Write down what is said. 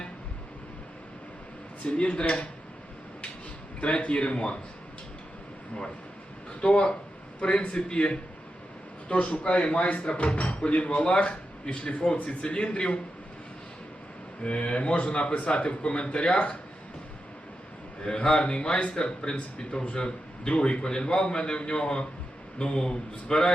Циліндри, третій ремонт. От. Хто, в принципі, хто шукає майстра по колінвалах і шліфовці циліндрів, можу написати в коментарях. Гарний майстер, в принципі, то вже другий колінвал в мене в нього. Ну, збирає.